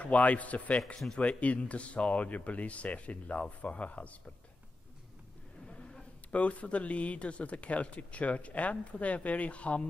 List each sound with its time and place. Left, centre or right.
0.0 s speech: left
6.3 s speech: left